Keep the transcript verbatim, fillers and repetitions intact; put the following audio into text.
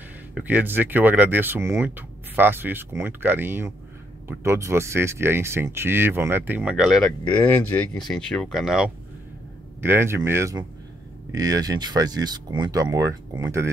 Eu queria dizer que eu agradeço muito, faço isso com muito carinho, por todos vocês que aí incentivam, né? Tem uma galera grande aí que incentiva o canal, grande mesmo, e a gente faz isso com muito amor, com muita dedicação.